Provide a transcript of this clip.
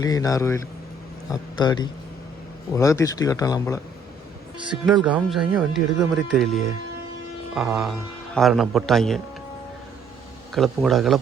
நார்வேல் அத்தாடி உலகத்தையும் சுற்றி காட்டலாம் போல. சிக்னல் காமிச்சாங்க, வண்டி எடுக்கிற மாதிரி தெரியலையே. ஹாரணை போட்டாங்க. கிளப்புங்கடா.